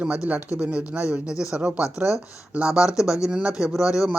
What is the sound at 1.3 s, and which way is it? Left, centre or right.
Speech, left.